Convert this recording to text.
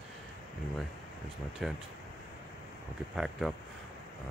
Anyway, here's my tent. I'll get packed up.